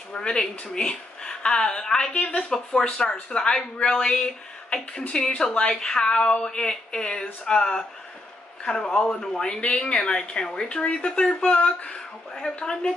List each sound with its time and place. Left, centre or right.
0.1 s speech: centre
11.9 s speech: centre